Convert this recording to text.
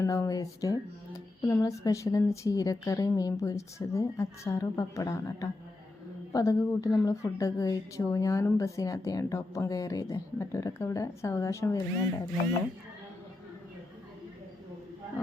ഉണ്ടാവും വേസ്റ്റ്. അപ്പോൾ നമ്മൾ സ്പെഷ്യൽ ഇന്ന് ചീരക്കറി, മീൻ പൊരിച്ചത്, അച്ചാറ്, പപ്പടമാണ് കേട്ടോ. അപ്പോൾ അതൊക്കെ കൂട്ടി നമ്മൾ ഫുഡൊക്കെ കഴിച്ചു. ഞാനും ബസ്സിനകത്തെയാണ് കേട്ടോ ഒപ്പം കയറിയത്. മറ്റവരൊക്കെ ഇവിടെ സാവകാശം വരുന്നുണ്ടായിരുന്നുള്ളൂ.